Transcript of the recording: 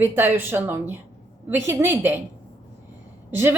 Вітаю, шановні. Вихідний день. Живе.